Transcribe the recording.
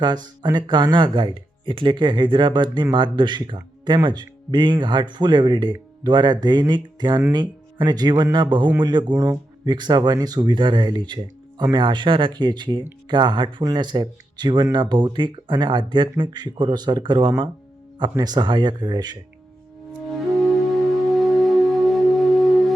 વિકાસ અને કાન્હા ગાઈડ એટલે કે હૈદરાબાદની માર્ગદર્શિકા તેમજ being heartful every day દ્વારા દૈનિક ધ્યાનની અને જીવનના બહુમૂલ્ય ગુણો વિકસાવવાની સુવિધા રહેલી છે. અમે આશા રાખીએ છીએ કે આ હાર્ટફુલનેસ એપ જીવનના ભૌતિક અને આધ્યાત્મિક શિખરો સર કરવામાં આપને સહાયક રહેશે.